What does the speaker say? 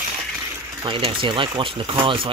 Like that. See, I like watching the cars. So